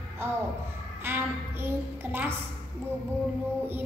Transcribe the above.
Old. I'm in class Blue.